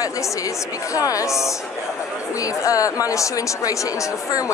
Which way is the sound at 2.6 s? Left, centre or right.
Left.